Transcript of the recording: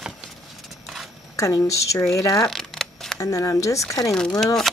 Cutting straight up, and then I'm just cutting a little